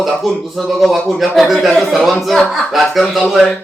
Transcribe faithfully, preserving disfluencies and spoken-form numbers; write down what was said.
झाकून दुसरा बघावं वाकून, या पद्धतीने त्यांचं सर्वांचं राजकारण चालू आहे.